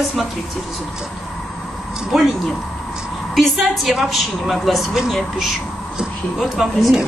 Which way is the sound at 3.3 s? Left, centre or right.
Centre.